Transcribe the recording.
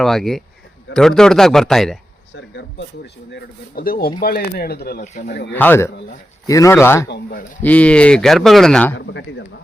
ದೊಡ್ಡ ದೊಡ್ಡದಾಗಿ ಬರ್ತಾ ಇದೆ. ಅದೇ ಒಂಬಾಳೆ ಏನು ಹೇಳಿದ್ರಲ್ಲ, ಚೆನ್ನಾಗಿ. ಹೌದು, ಇದು ನೋಡುವ ಈ ಗರ್ಭಗಳನ್ನ.